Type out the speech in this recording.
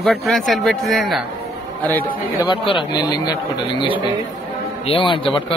పట్టుకున్నా సెల్ పెట్టిందా? అరే ఇటు పట్టుకోరా, నేను లింగ్ కట్టుకుంటా. లింగ్ వేసిపోయి ఏమంటే పట్టుకో.